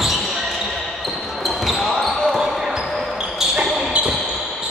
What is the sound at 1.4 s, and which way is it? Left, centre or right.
Basketball bounce, centre.